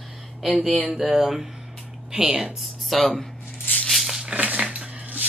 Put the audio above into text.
And then the pants. So